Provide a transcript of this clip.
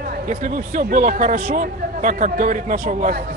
Если бы все было хорошо, так как говорит наша власть,